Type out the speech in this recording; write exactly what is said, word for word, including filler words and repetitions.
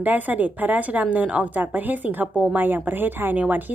ได้เสด็จพระราชดำเนินออกจากประเทศสิงคโปร์มายังประเทศไทยในวันที่